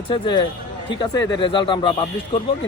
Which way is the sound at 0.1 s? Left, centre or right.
Centre.